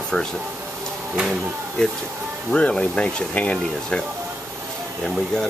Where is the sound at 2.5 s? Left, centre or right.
Centre.